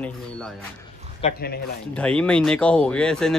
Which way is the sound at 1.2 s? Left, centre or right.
Left.